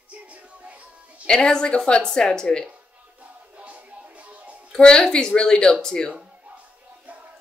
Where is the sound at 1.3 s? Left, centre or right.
Centre.